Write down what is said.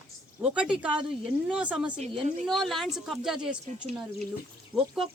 ఒకటి కాదు, ఎన్నో సమస్యలు, ఎన్నో ల్యాండ్స్ కబ్జా చేసి కూర్చున్నారు వీళ్ళు. ఒక్కొక్క.